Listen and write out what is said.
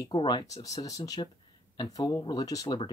Equal rights of citizenship and full religious liberty.